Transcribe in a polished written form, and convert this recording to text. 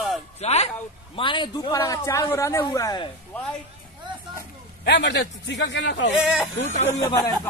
चाय मारे दो पड़ा चार गो रने हुआ है। ए मर्द चिकन के ना खाओ। तू तो हुआ।